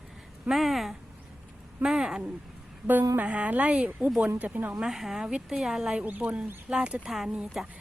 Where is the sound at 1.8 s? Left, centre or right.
Centre.